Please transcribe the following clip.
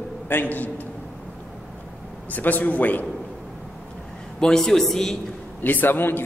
Un guide. Je ne sais pas si vous voyez. Bon, ici aussi, les savants.